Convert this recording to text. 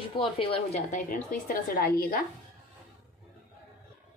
खुशबू और फ्लेवर हो जाता है फ्रेंड्स। तो इस तरह से डालिएगा।